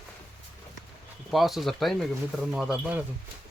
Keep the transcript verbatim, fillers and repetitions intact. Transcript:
पावसाचा टाईम आहे का मित्रांनो? आता बघा तुम्ही.